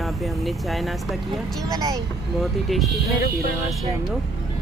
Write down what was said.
यहाँ पे हमने चाय नाश्ता किया, बहुत ही टेस्टी था। फिर वहाँ से हम लोग।